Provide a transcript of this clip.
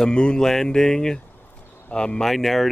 The moon landing, my narrative.